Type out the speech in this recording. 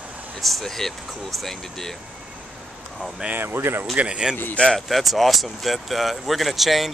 It's the hip, cool thing to do. Oh man, we're gonna end with that. That's awesome. That we're gonna change.